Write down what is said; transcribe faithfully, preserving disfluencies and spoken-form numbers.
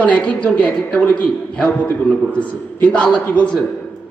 এক একজনকে এক একটা বলে কি হেয় প্রতিপন্ন করতেছে। কিন্তু আল্লাহ কি বলছেন?